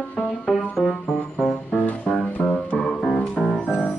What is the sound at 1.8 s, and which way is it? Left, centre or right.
Music, left.